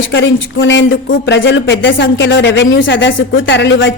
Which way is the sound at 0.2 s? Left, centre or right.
Left.